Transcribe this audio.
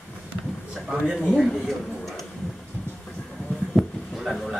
Sa yan eh, yun. Ulan, ulan.